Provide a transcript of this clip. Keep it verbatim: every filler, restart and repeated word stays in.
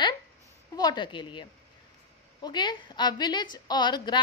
And water के लिए। Okay, a village और।